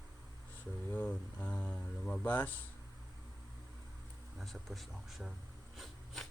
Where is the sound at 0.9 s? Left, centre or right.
Centre.